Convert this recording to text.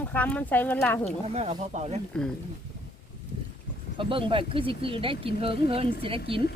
คำมันใช้เวลาหึง แม่กับพ่อเป่าเนี่ย พอเบิ่งไปคือสิคือได้กินเฮิงเฮินสิได้กิน